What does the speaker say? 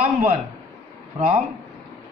From 1, from.